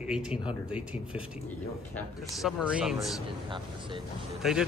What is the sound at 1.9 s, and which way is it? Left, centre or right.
Speech, centre.